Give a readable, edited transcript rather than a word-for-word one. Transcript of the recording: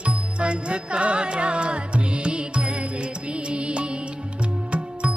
अंधकार रात्रि ढलती।